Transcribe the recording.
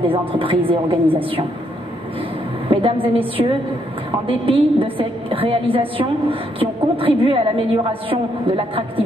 Des entreprises et organisations. Mesdames et messieurs, en dépit de ces réalisations qui ont contribué à l'amélioration de l'attractivité